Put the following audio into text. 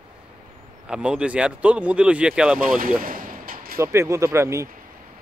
A mão desenhada, todo mundo elogia aquela mão ali, ó. Só pergunta pra mim.